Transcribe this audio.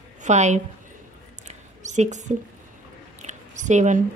5 6 7।